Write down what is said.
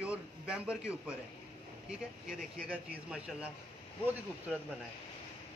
Pure बैम्बर के ऊपर है, ठीक है। ये देखिएगा चीज़ माशाल्लाह बहुत ही खूबसूरत बना है।